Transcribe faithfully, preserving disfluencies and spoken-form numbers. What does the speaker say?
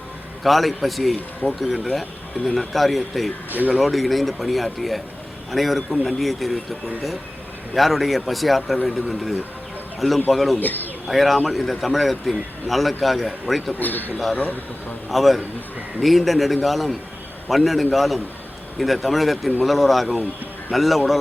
காலை பசியை போக்குகின்ற இந்த நற்காரியத்தை எங்களோடு இணைந்து பணியாற்றிய அனைவருக்கும் நன்றியை தெரிவித்துக் கொண்டு, யாருடைய பசி ஆற்ற வேண்டும் என்று அல்லும் பகலும் அயராமல் இந்த தமிழகத்தின் நலனுக்காக உழைத்துக் கொண்டிருக்கின்றாரோ அவர் நீண்ட நெடுங்காலம் பன்னெடுங்காலம் இந்த தமிழகத்தின் முதல்வராகவும் நல்ல உடல்.